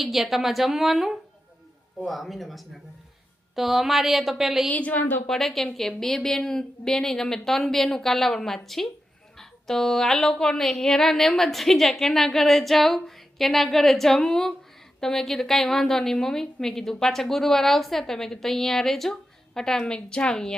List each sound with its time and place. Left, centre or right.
0.0 s speech: centre
4.7 s a woman's voice: left
5.3 s a woman's voice: centre